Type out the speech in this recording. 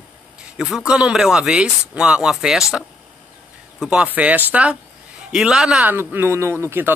Eu fui pro Candomblé uma vez, uma festa. Fui pra uma festa. E lá no quintal.